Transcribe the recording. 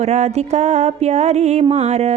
રાધિકા પ્યારી માર.